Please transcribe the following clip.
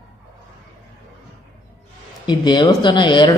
ಈ ದೇವಸ್ಥಾನ ಎರಡು.